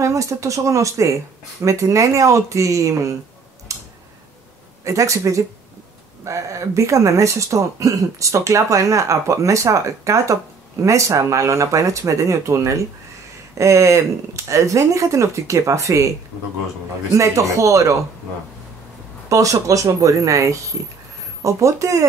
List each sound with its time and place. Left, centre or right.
0.0 s speech: right
3.7 s tick-tock: right
4.8 s speech: right
19.2 s speech: right